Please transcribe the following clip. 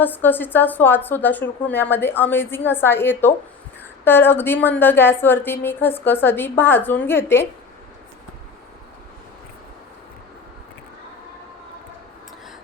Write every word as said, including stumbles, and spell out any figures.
खसखसीचा स्वादसुद्धा शिरखुर्म्यामध्ये amazing असा येतो. तर अगदी मंद गॅसवरती मी खसखस आधी भाजून घेते.